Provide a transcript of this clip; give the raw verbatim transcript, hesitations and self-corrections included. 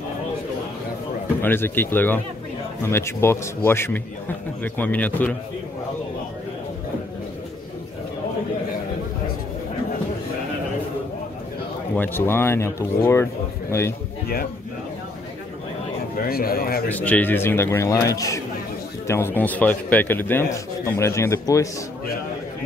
Olha isso aqui que legal. Uma Matchbox Wash Me. Vem com uma miniatura. White Line, Auto World. Aí. Yeah. Very nice. Esse Jay-Zzinho da Green Light. Tem uns Guns five pack ali dentro. Dá uma olhadinha depois.